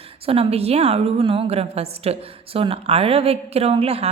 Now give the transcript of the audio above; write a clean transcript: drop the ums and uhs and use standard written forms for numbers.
So நம்ம ஏன் அழுகணுங்கிற first. So நான் அழ வைக்கிறவங்கள.